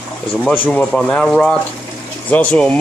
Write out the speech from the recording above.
There's a mushroom up on that rock. There's also a